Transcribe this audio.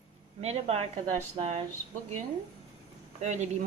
Merhaba arkadaşlar. Bugün böyle bir